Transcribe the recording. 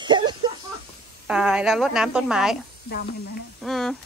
ตายแล้วรดน้ำต้นไม้ ดำเห็นไหมเนี่ย อืม